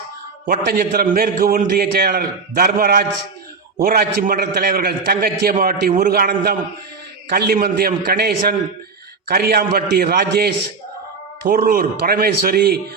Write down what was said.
ஒட்டன்சத்திரம் மேற்கு ஒன்றிய செயலாளர் தர்மராஜ், ஊராட்சி மன்ற தலைவர்கள் தங்கச்சியம்மாவட்டி முருகானந்தம், கள்ளிமந்தயம் கணேசன், கரியாம்பட்டி ராஜேஷ், பொருளூர் பரமேஸ்வரி,